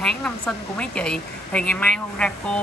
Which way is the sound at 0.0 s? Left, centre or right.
Centre.